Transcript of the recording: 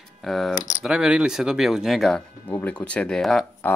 Driver ili se dobija uz njega u obliku CD-a, a